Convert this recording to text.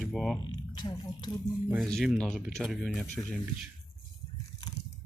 Bo Czemu? Trudno mi. Bo jest zimno, żeby czerwiu nie przeziębić.